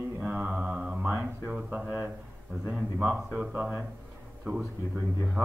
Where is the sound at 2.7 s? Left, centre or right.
Centre.